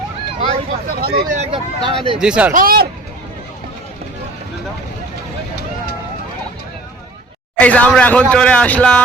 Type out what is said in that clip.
জি sir. এই যে আমরা এখন চলে আসলাম।